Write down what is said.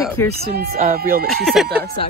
Kirsten's reel that she sent us.